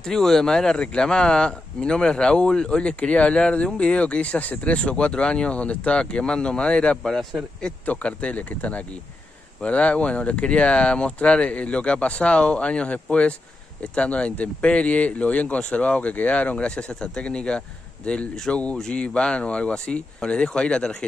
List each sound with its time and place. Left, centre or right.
0.0 s speech: centre
7.0 s speech: centre
7.8 s speech: left